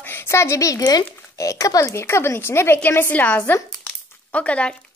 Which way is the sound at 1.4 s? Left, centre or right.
Left.